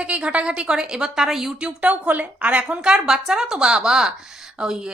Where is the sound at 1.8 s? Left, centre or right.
Right.